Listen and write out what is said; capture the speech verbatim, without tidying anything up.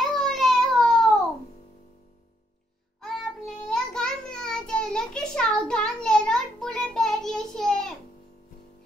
हो ले हो। और अपने लिए घर बनाना चाहिए, लेकिन सावधान ले लो बुरे भेड़िए से।